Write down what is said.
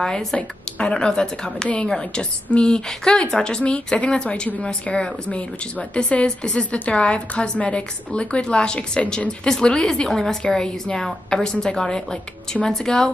Eyes. Like, I don't know if that's a common thing or like just me. Clearly it's not just me, because I think that's why tubing mascara was made, which is what this is. This is the Thrive Causmetics Liquid Lash Extensions. This literally is the only mascara I use now ever since I got it like 2 months ago.